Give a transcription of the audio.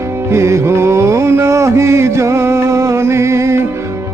কেহ নাহি জানে।